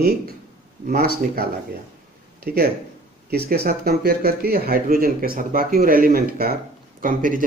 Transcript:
मास निकाला गया, ठीक है। किसके साथ कंपेयर करके? हाइड्रोजन के साथ, बाकी और एलिमेंट का कंपैरिजन।